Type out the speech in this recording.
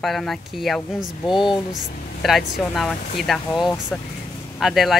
Preparando aqui alguns bolos tradicional aqui da roça. A Adelaide.